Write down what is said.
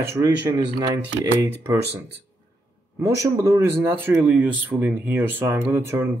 Saturation is 98%. Motion blur is not really useful in here, so I'm going to turn it